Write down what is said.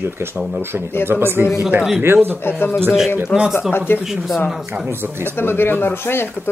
Идет, конечно, о нарушениях там, за последние 5 лет. Года, это мы говорим просто о тех, да. А, ну, за 3 Это мы говорим о нарушениях, которые